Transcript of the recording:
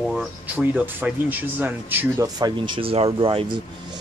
3.5 inches and 2.5 inches hard drives.